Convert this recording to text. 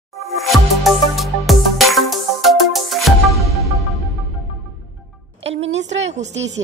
El ministro de Justicia,